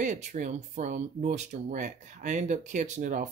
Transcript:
Red trim from Nordstrom Rack. I end up catching it off.